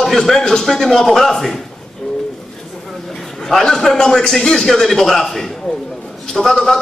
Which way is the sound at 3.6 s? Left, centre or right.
Centre.